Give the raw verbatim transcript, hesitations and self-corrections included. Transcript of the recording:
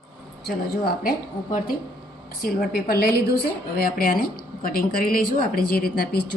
ચલો, જો આપણે ઉપરથી સિલ્વર પેપર લઈ લીધું છે. હવે આપણે આને કટિંગ કરી લઈશું, આપણે જે રીતના પીસ.